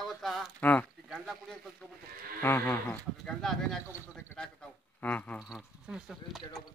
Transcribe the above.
ಹಾಂ ಗಂಧ ಕುಡಿಯೋದು ಕಲ್ತ್ಕೊಬಿಡ್ತು. ಹಾಂ ಹಾಂ ಹಾಂ ಗಂಧ ಅದೇನು ಹಾಕೋಬಿಡ್ತದೆ, ಕಟಾಕತಾವು. ಹಾಂ ಹಾಂ ಹಾಂ.